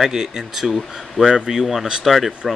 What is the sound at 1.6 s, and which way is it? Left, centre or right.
Speech, centre.